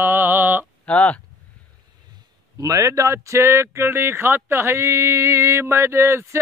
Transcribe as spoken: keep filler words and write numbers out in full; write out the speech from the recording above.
हाँ। मेरा छेकड़ी खत है मेरे।